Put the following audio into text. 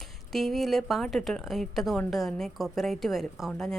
TV-യിൽ പാട്ടിട്ടത് കൊണ്ട് തന്നെ കോപ്പിറൈറ്റ് വരും. അതുകൊണ്ടാണ് ഞാൻ.